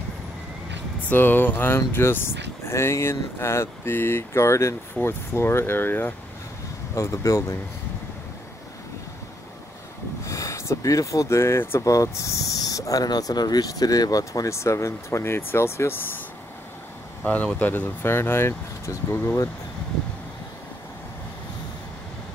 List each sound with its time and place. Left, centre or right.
1.0 s speech: left
7.0 s speech: left
10.2 s speech: left
11.8 s speech: left
17.2 s speech: centre; by 19.4 s left